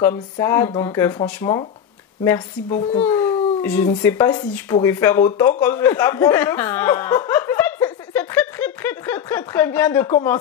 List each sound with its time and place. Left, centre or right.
0.0 s speech: centre
3.1 s speech: centre
5.6 s chuckle: centre